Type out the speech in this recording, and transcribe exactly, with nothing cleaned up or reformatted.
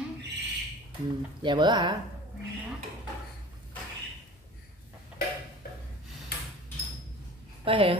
Ừ, vài bữa hả? Có hiền.